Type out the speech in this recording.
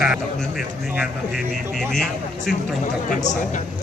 กับเมืองเอ็ดในงานประเพณีปีนี้ ซึ่งตรงกับวันเสาร์